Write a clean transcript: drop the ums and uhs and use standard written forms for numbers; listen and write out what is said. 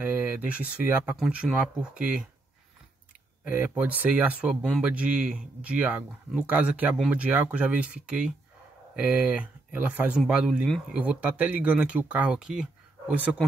Deixa esfriar para continuar, porque pode ser a sua bomba de água. No caso aqui, a bomba de água, que eu já verifiquei, ela faz um barulhinho. Eu vou estar até ligando aqui o carro aqui, ou se eu